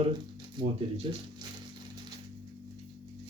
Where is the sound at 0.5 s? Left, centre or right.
Centre.